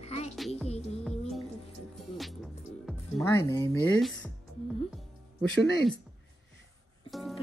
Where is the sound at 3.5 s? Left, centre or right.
Centre.